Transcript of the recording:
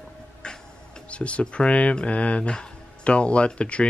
So Supreme and Don't Let the Dream.